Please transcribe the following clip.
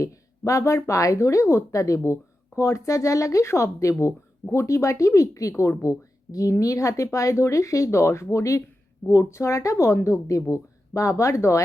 বাবার পায়ে ধরে হত্যা দেব, খরচা যা লাগে সব দেব, ঘটি বাটি বিক্রি করব, গিন্নির হাতে পায়ে ধরে সেই 10 ভরির গোড়ছড়াটা বন্ধক দেব, বাবার দয়া।